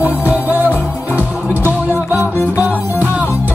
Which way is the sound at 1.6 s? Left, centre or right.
Right.